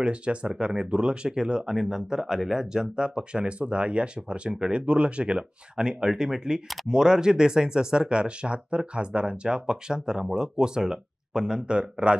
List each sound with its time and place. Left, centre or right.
0.0 s speech: right
3.4 s speech: right